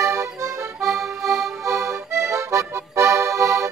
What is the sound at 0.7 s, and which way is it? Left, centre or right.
Accordion, centre.